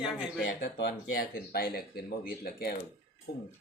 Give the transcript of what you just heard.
มันสิแตกแต่ตอนแกขึ้นไปแล้วขึ้นบ่วิดแล้วแกคุ้ม